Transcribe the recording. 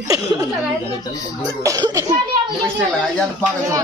Lipstick लगाई यार पागल।